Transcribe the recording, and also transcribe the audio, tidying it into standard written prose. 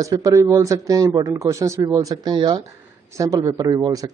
Paper भी बोल सकते हैं, इंपॉर्टेंट क्वेश्चंस भी बोल सकते हैं या सैम्पल पेपर भी बोल सकते हैं।